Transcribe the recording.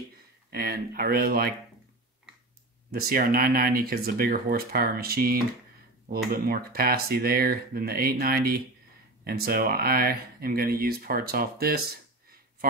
And I really like the CR990 because it's a bigger horsepower machine, a little bit more capacity there than the 890. And so I am going to use parts off this.